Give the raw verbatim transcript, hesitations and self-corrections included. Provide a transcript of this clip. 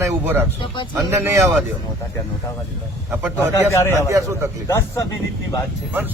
ઊભો રાખશો, અંદર નહીં આવવા દો. નહોતા ત્યાં નહોતા આવવા દેતા. હા, પણ તો અત્યાર નહોતા ત્યારે આવવા અત્યાર શું તકલીફ? દસ મિનિટની વાત છે. પણ.